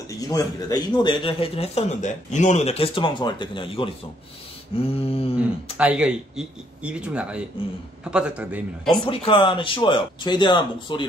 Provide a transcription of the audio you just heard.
이노 형이래. 내가 이노 내전 헤드를 했었는데 이노는 그냥 게스트 방송할 때 그냥 이건 있어. 아, 이거 입이 좀 나가. 혓바닥 딱 내밀어. 범프리카는 쉬워요. 최대한 목소리.